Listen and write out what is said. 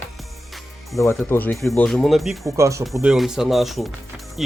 Давайте теж їх відложимо на бік, поки що подивимося нашу.